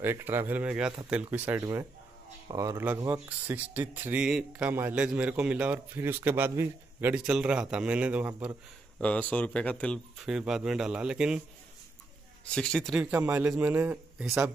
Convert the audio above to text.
एक ट्रैवल में गया था तेलकुई साइड में और लगभग 63 का माइलेज मेरे को मिला और फिर उसके बाद भी गाड़ी चल रहा था। मैंने तो वहाँ पर 100 रुपये का तेल फिर बाद में डाला, लेकिन 63 का माइलेज मैंने हिसाब।